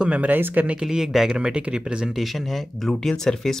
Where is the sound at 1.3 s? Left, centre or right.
Centre.